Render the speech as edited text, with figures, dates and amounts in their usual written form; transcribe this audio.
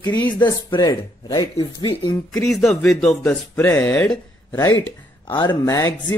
Increase the spread, right? If we increase the width of the spread, right, our maximum